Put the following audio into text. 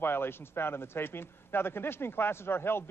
Violations found in the taping. Now, the conditioning classes are held.